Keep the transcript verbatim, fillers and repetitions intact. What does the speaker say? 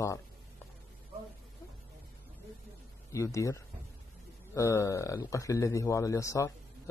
يدير، آه، القفل الذي هو على اليسار.